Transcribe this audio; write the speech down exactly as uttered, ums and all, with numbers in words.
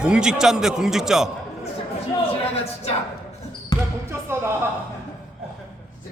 공직자인데 공직자. 진짜. 나 공쳤어 나.